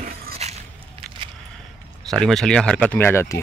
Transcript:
सारी मछलियाँ हरकत में आ जाती हैं।